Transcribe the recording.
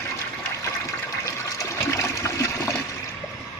(no speech)